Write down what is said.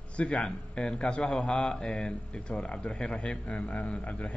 Si fiican. Kaasi waxuu ahaa Doctor Cabdiraxiim Raxiim Cabdiraxiim.